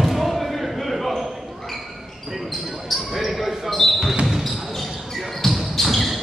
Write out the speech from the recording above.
There you go, son.